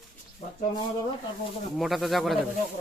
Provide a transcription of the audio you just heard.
বাচ্চা নেওয়া যাবে, তারপর মোটা তাজা করা যাবে।